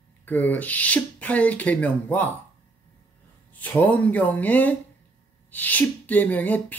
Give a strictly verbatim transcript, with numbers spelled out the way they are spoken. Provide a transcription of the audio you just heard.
그 십팔 계명과 성경의 십 계명의.